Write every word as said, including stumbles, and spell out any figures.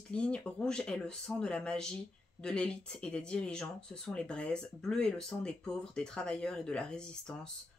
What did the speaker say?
Ligne, rouge est le sang de la magie, de l'élite et des dirigeants, ce sont les braises. Bleu est le sang des pauvres, des travailleurs et de la résistance.